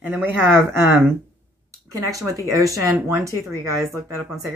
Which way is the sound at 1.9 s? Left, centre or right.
Right.